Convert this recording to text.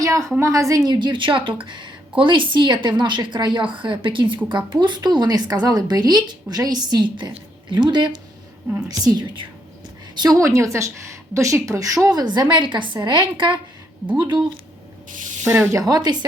Я в магазині у дівчаток, коли сіяти в наших краях пекінську капусту, вони сказали: беріть вже і сійте. Люди сіють. Сьогодні оце ж дощик пройшов, земелька сиренька, буду переодягатися.